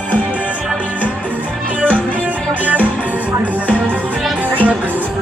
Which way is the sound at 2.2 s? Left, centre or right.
Right.